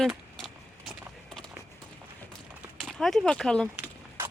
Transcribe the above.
Hadi bakalım.